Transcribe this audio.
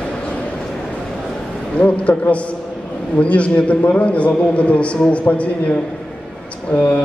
Ну, вот как раз в Нижняя Таймыра незадолго до своего впадения.